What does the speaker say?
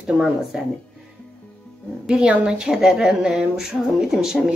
Öpdüm ana səni. Bir yandan kədərləndim, uşağımı itmişəm.